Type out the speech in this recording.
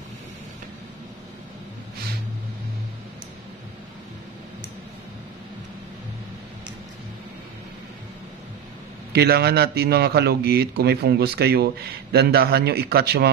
Kailangan natin mga kalugit, kung may fungus kayo, dandahan nyo i-cut siya mga